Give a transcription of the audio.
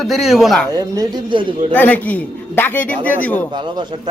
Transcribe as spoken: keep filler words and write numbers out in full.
দেরি হইব না। এমনি ডিম দিয়ে দিব। তাই নাকি? ডাকে ডিম দিয়ে দিব। ভালোবাসার।